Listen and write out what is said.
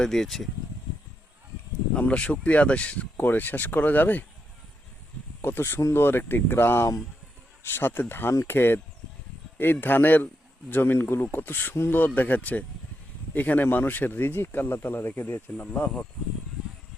দিয়েছে। আমরা শুকরিয়া আদায় করে শেষ করা যাবে? কত সুন্দর একটি গ্রাম, সাথে ধান ক্ষেত। এই ধানের জমিনগুলো কত সুন্দর দেখাচ্ছে। এখানে মানুষের রিজিক আল্লাহ তাআলা রেখে দিয়েছেন। আল্লাহ।